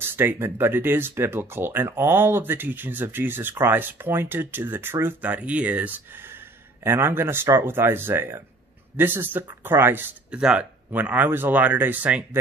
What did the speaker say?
Statement, but it is biblical, and all of the teachings of Jesus Christ pointed to the truth that he is. And I'm going to start with Isaiah. This is the Christ that when I was a Latter-day Saint,